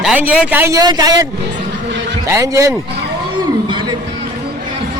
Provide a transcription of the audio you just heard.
ใจเย็นใจเย็นใจเย็น ใจเย็น หมายเลข9